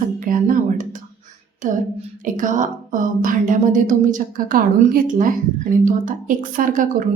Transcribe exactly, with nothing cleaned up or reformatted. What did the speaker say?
सगळ्यांना आवडतं. तर एका भांड्यामध्ये तो मी चक्का काढून घेतला आहे आणि तो आता एकसारखा करून.